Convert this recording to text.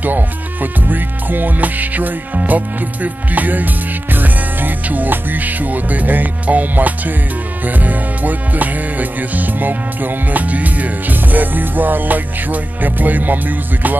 Off for three corners straight up to 58th Street. Detour, be sure they ain't on my tail. What the hell? They get smoked on the DL. Just let me ride like Dre and play my music loud.